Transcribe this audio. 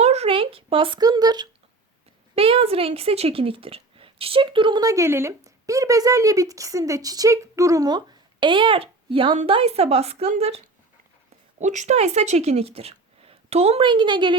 Mor renk baskındır. Beyaz renk ise çekiniktir. Çiçek durumuna gelelim. Bir bezelye bitkisinde çiçek durumu eğer yandaysa baskındır, uçtaysa çekiniktir. Tohum rengine gelecek.